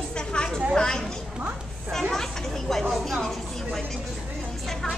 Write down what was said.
Say hi to Kylie. Say hi. He waved his hand. Did you see him waving? Say hi.